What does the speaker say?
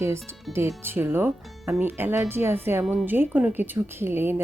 Test date ছিল। আমি allergy আছে এমন যে কোনো কিছু খেলেই।